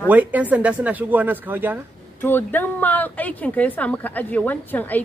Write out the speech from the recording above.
Wai 'yan sanda suna shigowa nan su kawo gyara? To dan ma aikin ka yasa muka ajiye wancan aiki.